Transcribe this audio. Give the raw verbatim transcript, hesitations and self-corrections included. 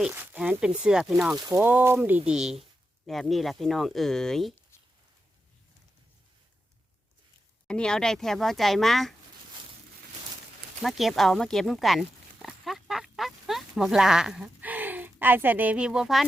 ให้มันเป็นเสื้อพี่น้องโทมดีๆ แบบนี้แหละพี่น้องเอ๋ย อันนี้เอาได้แทบเอาใจมา มาเก็บเอามาเก็บน้ำกัน หมกลา ไอายเสน่ห์พี่บัวพัน